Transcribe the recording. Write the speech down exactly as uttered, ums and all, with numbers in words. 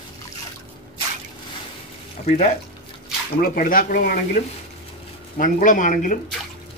അപ്പോൾ ഇത് നമ്മൾ പടുതാക്കുളമാണെങ്കിലും മൺകുളമാണെങ്കിലും.